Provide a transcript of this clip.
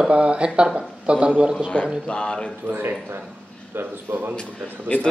Berapa hektar, Pak? Total 200 pohon itu? Hektar itu. 2 hektar. 200 pohon sekitar satu Itu.